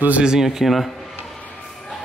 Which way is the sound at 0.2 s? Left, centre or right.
Centre.